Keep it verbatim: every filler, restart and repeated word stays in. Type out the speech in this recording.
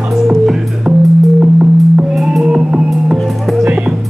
What is it? Is that you?